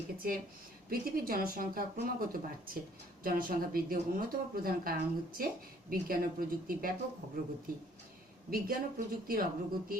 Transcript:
লিখেছে, পৃথিবীর জনসংখ্যা ক্রমাগত বাড়ছে। জনসংখ্যা বৃদ্ধির অন্যতম প্রধান কারণ হচ্ছে বিজ্ঞান ও প্রযুক্তির ব্যাপক অগ্রগতি। বিজ্ঞান ও প্রযুক্তির অগ্রগতি।